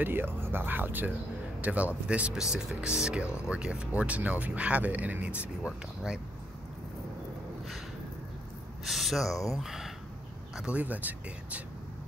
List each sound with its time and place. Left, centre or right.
0.0 s speech: right
5.7 s speech: centre
8.8 s speech: centre
10.8 s speech: right